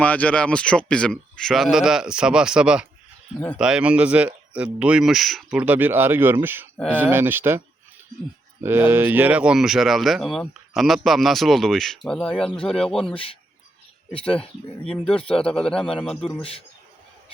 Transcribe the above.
Maceramız çok bizim. Şu anda da sabah sabah dayımın kızı duymuş. Burada bir arı görmüş. Bizim enişte. Yere konmuş herhalde. Tamam. Anlat bakalım nasıl oldu bu iş? Vallahi gelmiş oraya konmuş. İşte 24 saate kadar hemen hemen durmuş.